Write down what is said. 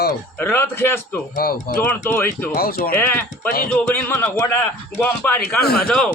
રથ ખેંચતો, જોણતો હોય તો. હે, પછી જોગણી મને ગોડા ગોમ પારી કાઢવા જાઓ.